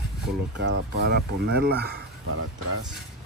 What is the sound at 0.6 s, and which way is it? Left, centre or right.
Speech, right.